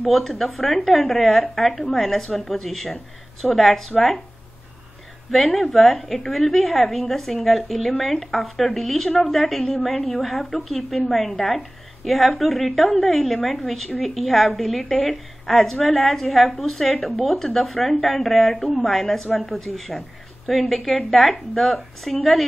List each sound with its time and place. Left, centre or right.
0.0 s a woman's voice: centre
1.7 s a woman's voice: centre
2.0 s a woman's voice: centre
5.3 s a woman's voice: centre